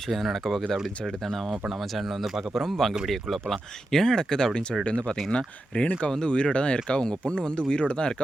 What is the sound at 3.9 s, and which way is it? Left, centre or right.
Speech, centre.